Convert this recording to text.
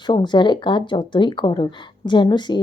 সংসারে কাজ যতই করো যেন সে।